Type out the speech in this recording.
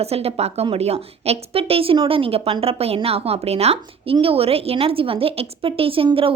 ரிசல்ட்டை பார்க்க முடியும். எக்ஸ்பெக்டேஷனோட நீங்கள் பண்ணுறப்ப என்ன ஆகும் அப்படின்னா, இங்கே ஒரு எனர்ஜி வந்து எக்ஸ்பெக்டேஷனுங்கிற.